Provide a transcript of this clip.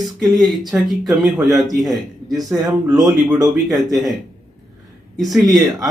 इसके लिए इच्छा की कमी हो जाती है, जिसे हम लो लिबिडो भी कहते हैं। इसीलिए।